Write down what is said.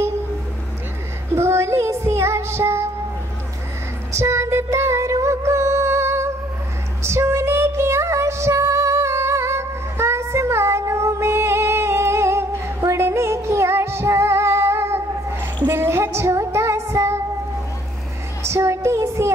भोली सी आशा, चांद तारों को छूने की आशा, आसमानों में उड़ने की आशा, दिल है छोटा सा, छोटी सी।